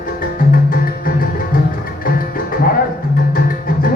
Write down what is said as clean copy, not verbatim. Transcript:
Maharaj.